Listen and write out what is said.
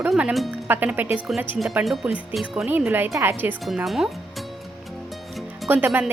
ఇప్పుడు మనం పక్కన పెట్టేసుకున్న చింతపండు పులుసు తీసుకొని ఇందులో అయితే యాడ్ చేసుకుందాము. కొంతమంది